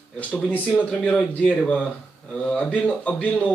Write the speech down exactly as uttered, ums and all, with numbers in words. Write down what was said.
Чтобы не сильно травмировать дерево, обильно, обильно.